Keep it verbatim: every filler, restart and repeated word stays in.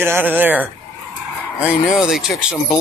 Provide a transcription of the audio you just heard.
Get out of there. I know they took some.